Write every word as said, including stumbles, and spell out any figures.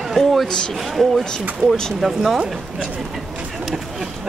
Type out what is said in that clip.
Очень, очень, очень давно.